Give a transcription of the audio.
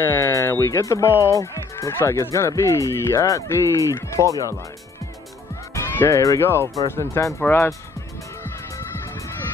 And we get the ball. Looks like it's going to be at the 12-yard line. Okay, here we go. 1st and 10 for us.